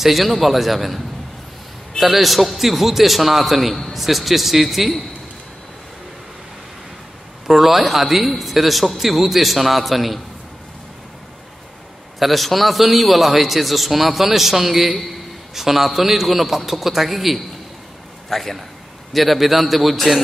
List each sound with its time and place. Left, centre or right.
0.0 s a man's voice: centre
7.4 s a man's voice: centre
12.2 s a man's voice: centre